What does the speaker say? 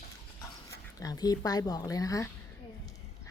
อย่างที่ป้ายบอกเลยนะคะ